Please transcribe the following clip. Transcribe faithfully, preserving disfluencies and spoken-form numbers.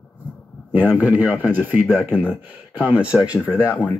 Yeah, I'm gonna hear all kinds of feedback in the comment section for that one.